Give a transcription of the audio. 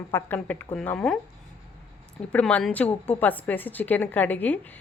పక్కన పెట్టుకుందాము. ఇప్పుడు మంచి ఉప్పు పసుపు వేసి చికెన్ కడిగి.